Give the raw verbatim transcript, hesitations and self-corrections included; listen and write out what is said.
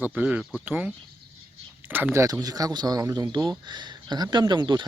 작업을 보통 감자 정식하고선 어느 정도 한 한 뼘 정도.